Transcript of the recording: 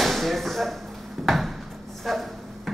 Stop. Stop.